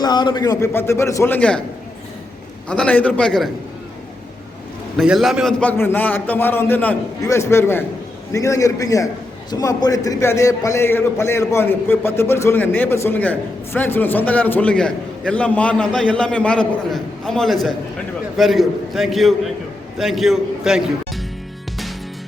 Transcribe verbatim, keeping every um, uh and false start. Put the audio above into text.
ஆரம்பிக்கணும். போய் பத்து பேர் சொல்லுங்க. அதான் நான் எதிர்பார்க்குறேன். நான் எல்லாமே வந்து பார்க்க முடியும். நான் அடுத்த வாரம் வந்து நான் யூஎஸ் போயிடுவேன். நீங்கள் தான் இங்கே இருப்பீங்க. சும்மா போய் திருப்பி அதே பழைய இயல்பு, பழைய இயல்பு. போய் பத்து பேர் சொல்லுங்கள், நேபர் சொல்லுங்கள், ஃப்ரெண்ட்ஸ் சொல்லுங்கள், சொந்தக்காரன் சொல்லுங்கள். எல்லாம் மாறினா தான் எல்லாமே மாற போகிறாங்க. ஆமாம் இல்லை sir? Very good. Thank you, thank you, thank you.